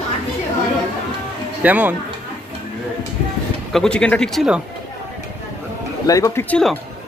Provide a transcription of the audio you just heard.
কেমন কাকু, চিকেনটা ঠিক ছিল? ললিপপ ঠিক ছিল?